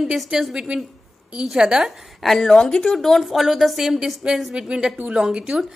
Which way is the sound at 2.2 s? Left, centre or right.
Centre.